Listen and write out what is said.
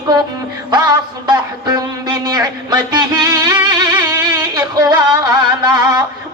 ফাসবাহতুম বিনি'মাতিহি ইখওয়ানা।